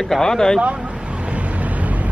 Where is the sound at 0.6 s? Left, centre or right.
Right.